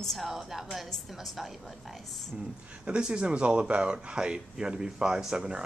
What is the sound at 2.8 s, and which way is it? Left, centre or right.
Speech, centre.